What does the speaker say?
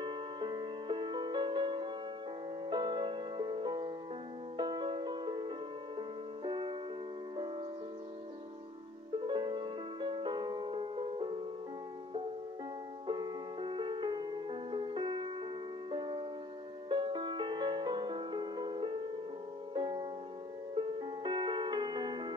(no speech)